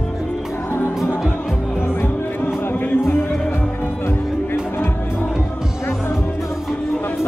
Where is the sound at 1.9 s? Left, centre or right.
Left.